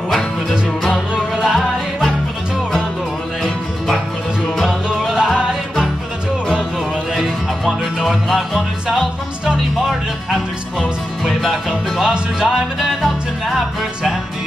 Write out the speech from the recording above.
Whack for the Tura Lorelei, whack for the Tura Lorelei, whack for the Tura Lorelei, whack for the Tura Lorelei. I wandered north and I wandered south, from Stony Bar to Patrick's Close, way back up to Gloucester Diamond and up to Napperton.